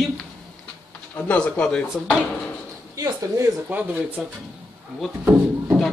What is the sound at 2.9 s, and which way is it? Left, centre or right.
Speech, right.